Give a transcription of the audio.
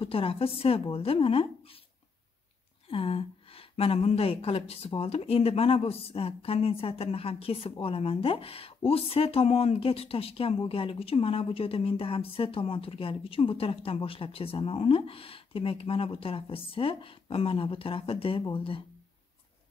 Bu tarafi S bo'ldi. Mana bunday qilib chizib oldim. Endi mana bu kondensatorni ham kesib olamanda, u S tomonga tutashgan bo'lganligi uchun, mana bu joyda menda ham S tomon turganligi uchun bu tarafdan boshlab chizaman uni. Demak, mana bu tarafi S va mana bu tarafi D bo'ldi.